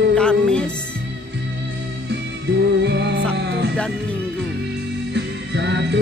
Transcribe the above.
Kamis, Sabtu dan Minggu.